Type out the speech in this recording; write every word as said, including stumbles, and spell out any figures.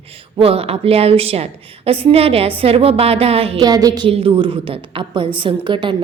व आपल्या आयुष्यात असणाऱ्या सर्व बाधा आहे त्या देखील दूर होतात. आपण संकटांना.